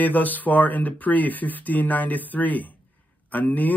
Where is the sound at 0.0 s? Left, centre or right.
Left.